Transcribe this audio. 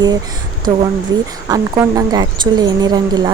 ತೊಗೊಂಡ್ವಿ. ಅನ್ಕೊಂಡಂಗೆ ಆ್ಯಕ್ಚುಲಿ ಏನಿರಂಗಿಲ್ಲ.